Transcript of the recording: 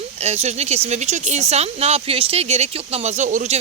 Sözünü kesin ve birçok insan ne yapıyor işte, gerek yok namaza, oruca.